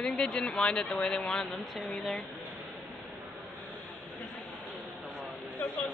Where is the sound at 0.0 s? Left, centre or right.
Centre.